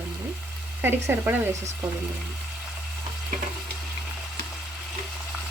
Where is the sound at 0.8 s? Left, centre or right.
Right.